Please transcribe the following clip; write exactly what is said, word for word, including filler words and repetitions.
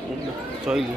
જોઈ લ્યો.